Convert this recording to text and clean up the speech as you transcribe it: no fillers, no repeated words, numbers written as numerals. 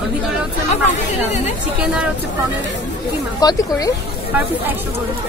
ভিতরে হচ্ছে চিকেন আর হচ্ছে প্রনের কিমা। কত করে? পার পিস 100 করে।